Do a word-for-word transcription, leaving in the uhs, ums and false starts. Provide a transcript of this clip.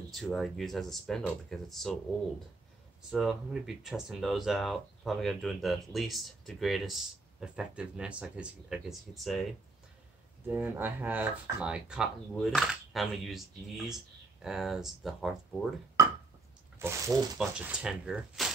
To uh, use as a spindle because it's so old. So I'm gonna be testing those out. Probably gonna do the least to greatest effectiveness, I guess, I guess you could say. Then I have my cottonwood. I'm gonna use these as the hearth board. A whole bunch of tinder.